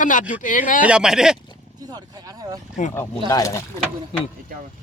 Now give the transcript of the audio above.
ขนาดหยุดเองนะ ขยับใหม่ดิ ที่ถอดไข่อาร์ตให้เหรอ ออกหมุนได้แล้วไง ไอ้เจ้า